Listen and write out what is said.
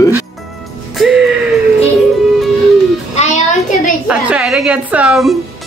I want to be. I try to get some.